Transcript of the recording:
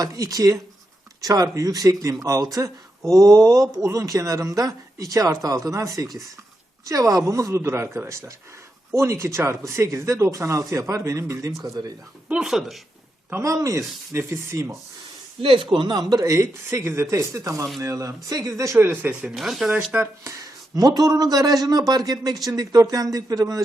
Bak, 2 çarpı yüksekliğim 6. Hop, uzun kenarımda 2 artı 6'dan 8. Cevabımız budur arkadaşlar. 12 çarpı 8 de 96 yapar benim bildiğim kadarıyla. Bursa'dır. Tamam mıyız? Nefissimo. Let's go number 8. 8'de testi tamamlayalım. 8'de şöyle sesleniyor arkadaşlar. Motorunu garajına park etmek için dikdörtgen dik birimine.